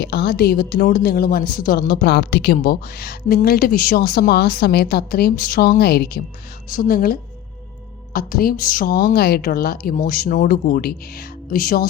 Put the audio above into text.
ആ ദൈവത്തിനോട് നിങ്ങൾ മനസ്സ് തുറന്ന് പ്രാർത്ഥിക്കുമ്പോൾ നിങ്ങളുടെ വിശ്വാസം ആ സമയത്ത് അത്രയും സ്ട്രോങ് ആയിരിക്കും. സോ നിങ്ങൾ അത്രയും സ്ട്രോങ് ആയിട്ടുള്ള ഇമോഷനോട് കൂടി വിശ്വാസം.